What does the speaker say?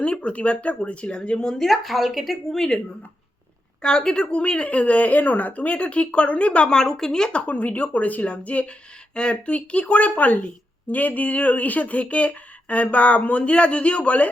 প্রতিবাদটা করেছিলাম যে মন্দিরা খাল কেটে কুমির এনো না, খাল কেটে কুমির এনো না, তুমি এটা ঠিক করোনি। বা মারুকে নিয়ে তখন ভিডিও করেছিলাম যে তুই কি করে পারলি যে দিদির ইসে থেকে, বা মন্দিরা যদিও বলে।